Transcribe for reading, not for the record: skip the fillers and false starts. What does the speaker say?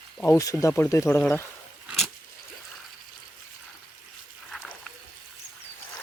पाऊससुद्धा पडतोय थोडा थोडा.